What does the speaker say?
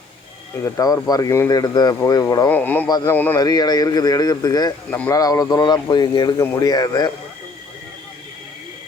இது டவர் பார்க்கிங்லேருந்து எடுத்த புகைப்படம். இன்னும் பார்த்தீங்கன்னா இன்னும் நிறைய இடம் இருக்குது எடுக்கிறதுக்கு. நம்மளால் அவ்வளோ தூரம்லாம் போய் இங்கே எடுக்க முடியாது.